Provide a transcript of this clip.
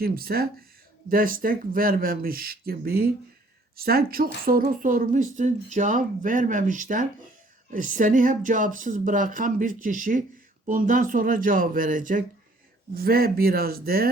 Kimse destek vermemiş gibi. Sen çok soru sormuşsun, cevap vermemişler. Seni hep cevapsız bırakan bir kişi bundan sonra cevap verecek. Ve biraz da.